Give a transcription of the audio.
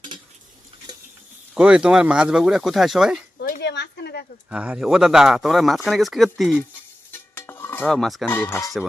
কই তোমার মাছ বাবুরা কোথায় সবাই? ওই যে মাঝখানে দেখো। আরে ও দাদা, তোমরা মাঝখানে গেছ কি করতি? সব মাঝখান দিয়ে ভাসছে।